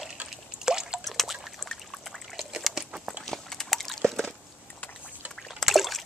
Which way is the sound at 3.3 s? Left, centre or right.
Centre.